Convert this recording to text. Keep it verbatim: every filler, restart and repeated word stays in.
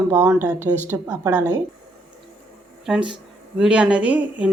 బాగుంటాయి టేస్ట్ అప్పడాలు. Friends, video అనేది.